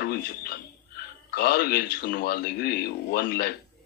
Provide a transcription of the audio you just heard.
గురించి చెప్తాను. కారు గెలుచుకున్న వాళ్ళ దగ్గర 1 lakh.